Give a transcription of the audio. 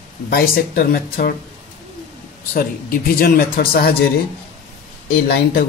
Bisector method, sorry, division method ସାହାଯ୍ୟରେ ଏଇ ଲାଇନଟାକୁ।